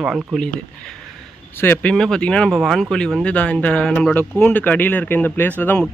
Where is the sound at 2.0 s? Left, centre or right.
Centre.